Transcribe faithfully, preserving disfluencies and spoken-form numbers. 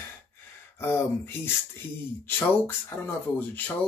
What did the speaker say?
Um, he, he chokes. I don't know if it was a choke.